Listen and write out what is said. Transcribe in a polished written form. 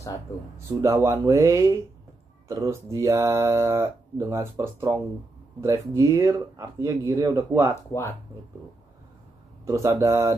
Satu. Sudah one way, terus dia dengan super strong drive gear, artinya gearnya udah kuat. Kuat. Gitu. Terus ada